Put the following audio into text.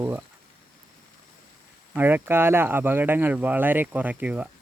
മഴക്കാല അപകടങ്ങൾ വളരെ കുറയ്ക്കുക.